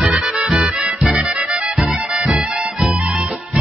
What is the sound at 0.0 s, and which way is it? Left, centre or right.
Music, right.